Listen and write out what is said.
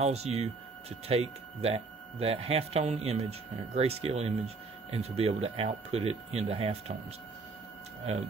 Allows you to take that halftone image, grayscale image, and to be able to output it into halftones.